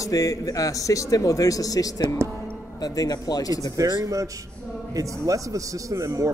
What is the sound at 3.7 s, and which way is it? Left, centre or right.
Speech, right.